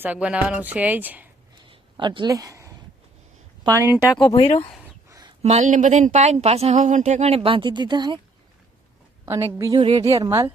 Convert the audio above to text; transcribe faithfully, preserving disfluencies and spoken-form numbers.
શાક બનાવવાનું છે જ, એટલે પાણીનો ટાંકો ભર્યો, માલને બધાને પાઈને પાછા હવન ઠેકાણે બાંધી દીધા હે. અને એક બીજું રેઢિયાર માલ.